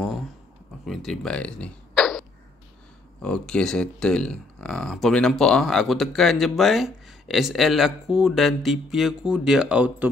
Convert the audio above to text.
Aku entry buy sini. Okey, settle. Ha, apa boleh nampak ah? Aku tekan je buy, SL aku dan TP aku dia auto.